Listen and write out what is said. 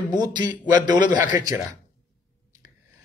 Jabuuti waa dowlad waxaa ka jira.